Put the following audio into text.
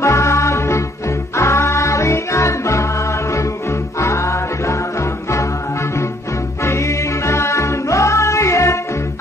Aringan malu. Ari lalamba. Inang noye.